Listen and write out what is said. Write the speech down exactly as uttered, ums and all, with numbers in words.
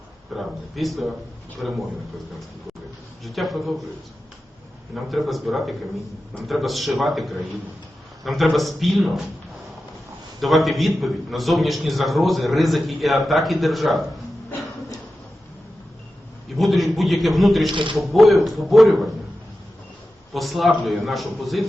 травня, після перемоги на президентських виборах, життя продовжується. І нам треба збирати каміння, нам треба зшивати країну, нам треба спільно давати відповідь на зовнішні загрози, ризики і атаки держави. І будь-яке внутрішнє поборювання послаблює нашу позицію.